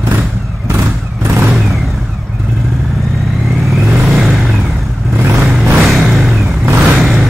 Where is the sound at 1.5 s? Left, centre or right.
Centre.